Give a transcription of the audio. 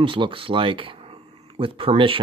Looks like, with permission.